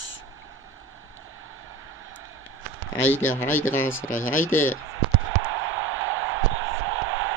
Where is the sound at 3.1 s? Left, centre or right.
Centre.